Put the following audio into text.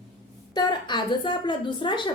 तर आजचा आपला दुसरा शब्द.